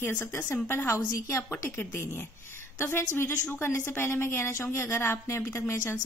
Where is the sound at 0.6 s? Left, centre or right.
Left.